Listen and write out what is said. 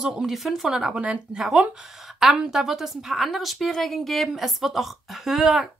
So um die 500 Abonnenten herum. Da wird es ein paar andere Spielregeln geben. Es wird auch höher